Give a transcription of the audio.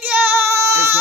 It's